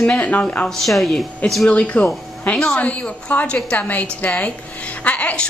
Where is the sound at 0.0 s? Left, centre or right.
Centre.